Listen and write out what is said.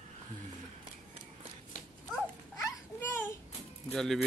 Jalebi.